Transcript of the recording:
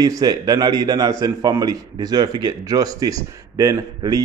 Seh Donnalee Donaldson family deserve to get justice, then leave.